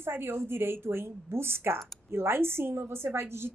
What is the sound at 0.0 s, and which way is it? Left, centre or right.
A woman's voice, right.